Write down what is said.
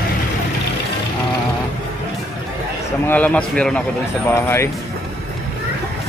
Sa mga lamas, meron ako doon sa bahay.